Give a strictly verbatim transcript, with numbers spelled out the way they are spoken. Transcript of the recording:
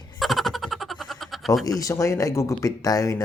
Okay, so ngayon ay gugupit tayo.